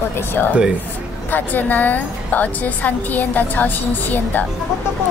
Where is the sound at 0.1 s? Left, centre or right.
Left.